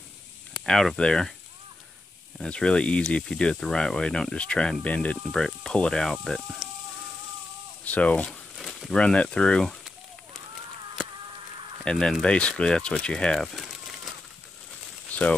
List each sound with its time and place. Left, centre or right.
0.5 s speech: centre
2.3 s speech: centre
5.3 s speech: centre
7.8 s speech: centre
8.3 s a sound: centre
8.9 s speech: centre
11.8 s speech: centre
13.5 s crumpling: centre
15.1 s a sound: centre